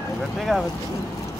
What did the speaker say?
Agartee gaafatte.